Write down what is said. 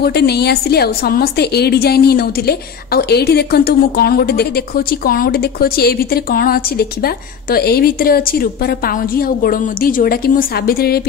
ଗୋଟେ ନେଇ ଆସିଲି। ଆଉ ସମସ୍ତେ ଏଇ ଡିଜାଇନ ହିଁ ନେଉଥିଲେ। ଆଉ ଏଇଠି ଦେଖନ୍ତୁ, ମୁଁ କ'ଣ ଗୋଟେ ଦେଖାଉଛି, କ'ଣ ଗୋଟେ ଦେଖାଉଛି। ଏଇ ଭିତରେ କ'ଣ ଅଛି ଦେଖିବା। ତ ଏଇ ଭିତରେ ଅଛି ରୂପାର ପାଉଁଜି ଆଉ ଗୋଡ଼ମୁଦି, ଯୋଉଟାକି ମୁଁ ସାବିତ୍ରୀରେ।